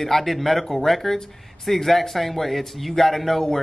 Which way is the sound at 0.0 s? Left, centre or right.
Centre.